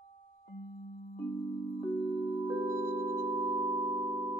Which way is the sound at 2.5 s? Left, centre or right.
Centre.